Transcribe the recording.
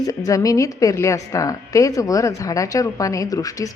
जमिनीत पेरले असता तेच वर झाडाच्या रूपाने दृष्टीस.